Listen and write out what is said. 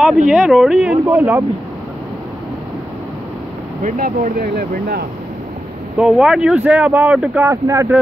अब ये रोड़ी इनको लब बिंडा बोर्ड दे अगले बिंडा। तो what you say about cast net?